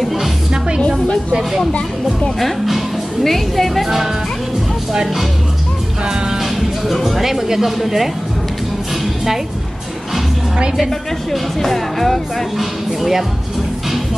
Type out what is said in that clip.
Nako exam ba? 7. Vandaag bekend. Huh? Nee, 7? Kuan. Ano yung magagawa doon dire? Dai? Ay, bakasyon sila. Ah, kuan. Yung uyab.